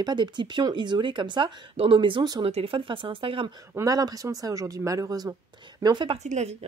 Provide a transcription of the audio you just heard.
Pas des petits pions isolés comme ça, dans nos maisons, sur nos téléphones, face à Instagram. On a l'impression de ça aujourd'hui, malheureusement. Mais on fait partie de la vie.